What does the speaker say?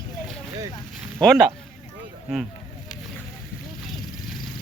Honda.